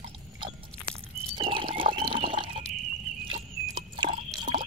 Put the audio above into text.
(no speech)